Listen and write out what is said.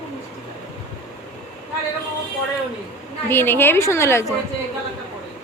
আর এরকম পরেও নেই। ভিনে হেভি সুন্দর লাগছে। এই কালারটা পরে।